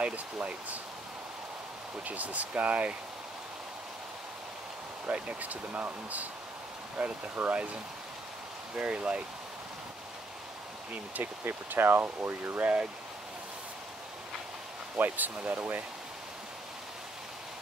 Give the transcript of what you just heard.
Lightest lights, which is the sky right next to the mountains, right at the horizon. Very light. You can even take a paper towel or your rag, wipe some of that away.